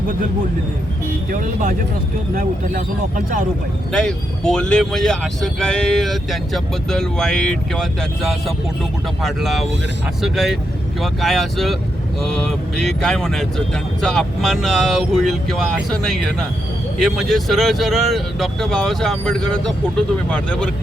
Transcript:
बद्दल बोललेले, त्यावेळेला भाजप रस्त्यावर नाही उतरले असं लोकांचा आरोप आहे. नाही बोलले म्हणजे असं काय त्यांच्याबद्दल वाईट किंवा त्यांचा असा फोटो कुठं फाडला वगैरे असं काय किंवा काय असं म्हणजे काय म्हणायचं, त्यांचा अपमान होईल किंवा असं नाही आहे ना. हे म्हणजे सरळ सरळ डॉक्टर बाबासाहेब आंबेडकरांचा फोटो तुम्ही फाडताय बरं.